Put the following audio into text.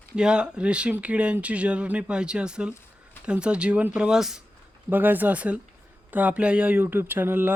या रेशीम किड्यांची जर्नी पाहायची असेल, त्यांचा जीवन प्रवास बघायचा असेल, तर आपल्या या यूट्यूब चॅनलला.